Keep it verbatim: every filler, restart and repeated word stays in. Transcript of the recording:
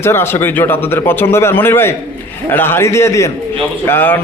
চান, আশা করি জোড়াটা আপনাদের পছন্দ হবে। আর মনির ভাই, একটা হাড়ি দিয়ে দিন, কারণ।